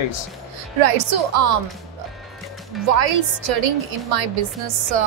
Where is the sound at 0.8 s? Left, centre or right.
Right.